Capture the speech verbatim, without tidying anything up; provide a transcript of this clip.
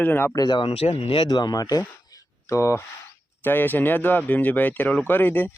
આપણે જવાનું છે નેદવા માટે. તો જઈએ છે નેદવા. ભીમજીભાઈ અત્યારે ઓલું કરી દે.